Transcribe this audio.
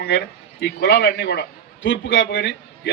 కానీ ఈ కులాలన్నీ కూడా తూర్పు కాపు కానీ.